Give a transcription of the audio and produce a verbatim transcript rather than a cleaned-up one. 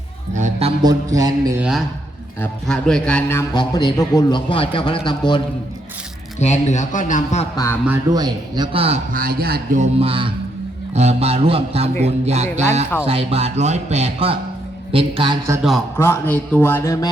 เอ่อตำบลแคนเหนือเอ่อพระด้วยการนำของพระเดชพระคุณหลวงพ่อเจ้าคณะตำบล แคนเหนือก็นำผ้าป่ามาด้วย แล้วก็พาญาติโยมมา เอ่อมาร่วมทำบุญอยากจะใส่บาตรร้อยแปดก็เป็นการสะเดอกเคราะห์ในตัวด้วยแม่